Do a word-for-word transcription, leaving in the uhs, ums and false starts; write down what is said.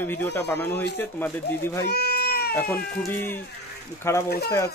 ভিডিওটা বানানো হয়েছে। তোমাদের দিদিভাই এখন খুবই খারাপ অবস্থায় আছে।